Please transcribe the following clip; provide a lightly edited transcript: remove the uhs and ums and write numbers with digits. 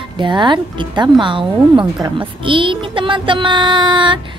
Dan kita mau mengkremes ini teman-teman.